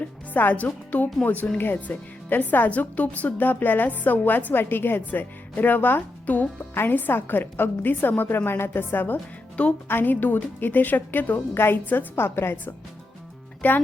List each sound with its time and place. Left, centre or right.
0.3 s a woman's voice: left
9.6 s speech: left
9.9 s a woman's voice: left
11.5 s a woman's voice: left
13.6 s speech: left